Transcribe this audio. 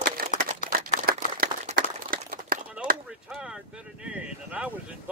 I'm an old retired veterinarian, and I was involved.